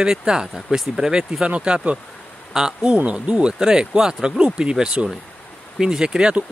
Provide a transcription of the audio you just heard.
Brevettata. Questi brevetti fanno capo a 1, 2, 3, 4 gruppi di persone. Quindi si è creato